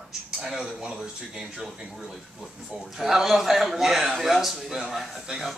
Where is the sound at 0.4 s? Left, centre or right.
Centre.